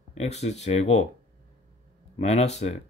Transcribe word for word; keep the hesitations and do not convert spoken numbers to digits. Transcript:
x제곱 마이너스.